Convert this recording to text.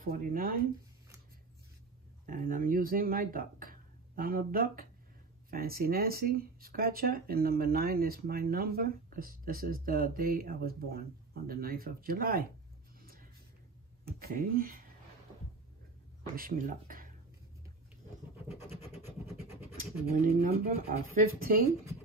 49, and I'm using my duck, Donald Duck, Fancy Nancy Scratcher, and number 9 is my number because this is the day I was born, on the 9th of July. Okay, wish me luck. The winning number are 15.